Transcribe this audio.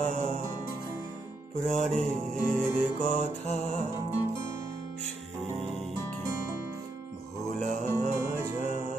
প্রাণের কথা সেই কি ভোলা যায়?